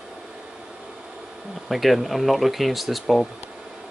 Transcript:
Again, I'm not looking into this bulb.